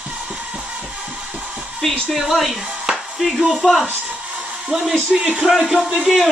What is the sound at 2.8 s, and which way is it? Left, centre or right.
Music, centre.